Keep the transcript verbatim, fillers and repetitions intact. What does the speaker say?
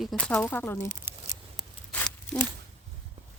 นี่ก็เซาคักแล้วนี่ นี่